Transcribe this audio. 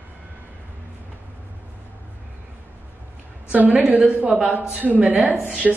So I'm gonna do this for about 2 minutes just